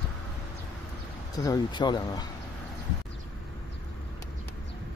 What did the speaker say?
这条鱼漂亮啊！